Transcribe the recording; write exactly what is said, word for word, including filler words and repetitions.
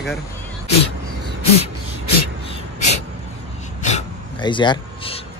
घर। गाइस यार।